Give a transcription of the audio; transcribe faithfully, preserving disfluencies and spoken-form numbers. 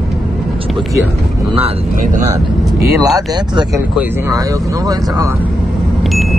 Tipo aqui, ó, no nada, no meio do nada. E lá dentro daquele coisinho lá, eu que não vou entrar lá.